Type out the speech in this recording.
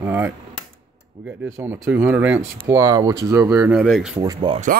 All right, we got this on a 200 amp supply, which is over there in that Xforce box. All